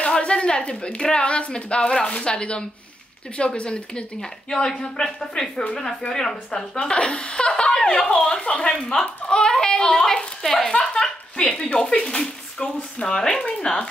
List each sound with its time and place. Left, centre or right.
0.2 s a woman's voice: left
4.5 s speech: centre
10.7 s a sound: centre
12.1 s speech: centre